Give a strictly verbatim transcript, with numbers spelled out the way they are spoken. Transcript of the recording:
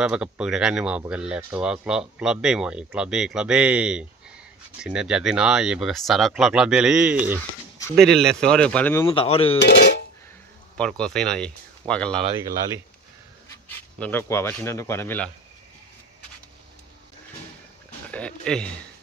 ปกปืนกันนี่มาปกแลตัวกลกลเบ้มอกลเบ้กลเบ้ ทีนี้จะตีนะยี่ปกสาระกลกลเบ้เลย เบ้เลยตัวเดี๋ยวไปเลยไม่มุตออเด ปอร์โกเซนไอว่ากลาลาลิกลาลิ นั่นก็กว่าว่าที่นั่นก็กว่านั่นไม่ละ เอ๊ะ。